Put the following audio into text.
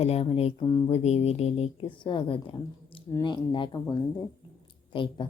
അസ്സലാമലൈക്കും, പുതിയ വീഡിയോയിലേക്ക് സ്വാഗതം. ഇന്ന് ഉണ്ടാക്കാൻ പോകുന്നത് കയ്പ.